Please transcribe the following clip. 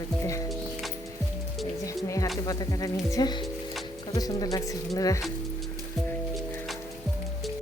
দেখতে। এই যে মেয়ে হাতে পতাকাটা নিয়েছে, কত সুন্দর লাগছে বন্ধুরা।